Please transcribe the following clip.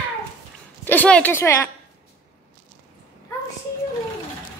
Just wait, just wait. I will see you later.